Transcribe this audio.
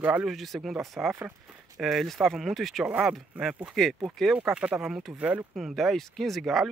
Galhos de segunda safra, eles estavam muito estiolados, né? Por quê? Porque o café estava muito velho, com 10, 15 galhos.